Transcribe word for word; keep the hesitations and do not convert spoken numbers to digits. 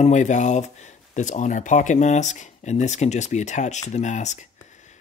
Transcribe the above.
One-way valve that's on our pocket mask, and this can just be attached to the mask.